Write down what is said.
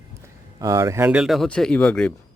আর হ্যান্ডেলটা হচ্ছে ইভা গ্রিপ।